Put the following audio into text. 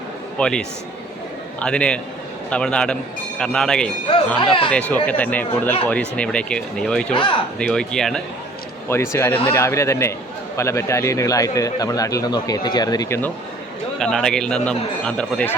Police. അതിന് തമിഴ്നാടും കർണാടകയും ആന്ധ്രാപ്രദേശും ഒക്കെ തന്നെ കൂടുതൽ പോലീസിനെ ഇവിടേക്ക് നിയോഗിക്കുകയാണ്. പോലീസുകാരിന്ന് രാവിലെ തന്നെ പല ബറ്റാലിയനുകളായിട്ട് തമിഴ്നാട്ടിൽ നിന്നൊക്കെ എത്തിച്ചേർന്നിരിക്കുന്നു. കർണാടകയിൽ നിന്നും ആന്ധ്രാപ്രദേശിൽ.